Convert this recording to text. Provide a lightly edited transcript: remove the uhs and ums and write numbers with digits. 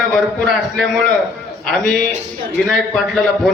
भरपूर असल्यामुळं आम्ही विनायक पाटलाला फोन.